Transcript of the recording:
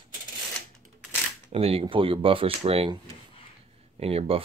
And then you can pull your buffer spring and your buffer.